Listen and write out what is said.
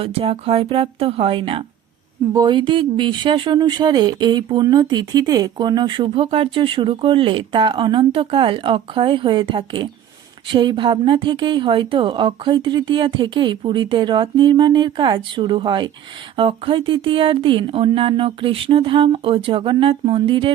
যা ক্ষয়প্রাপ্ত হয় না। বৈদিক বিশ্বাস অনুসারে এই পুণ্যতিথিতে কোনো শুভ কার্য শুরু করলে তা অনন্তকাল অক্ষয় হয়ে থাকে। সেই ভাবনা থেকেই হয়তো অক্ষয় তৃতীয়া থেকেই পুরীতে রথ নির্মাণের কাজ শুরু হয়। অক্ষয় তৃতীয়ার দিন অন্যান্য কৃষ্ণধাম ও জগন্নাথ মন্দিরের।